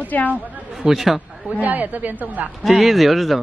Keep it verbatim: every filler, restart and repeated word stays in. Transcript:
胡椒。胡椒。胡椒也这边种的。这椰子油是怎么？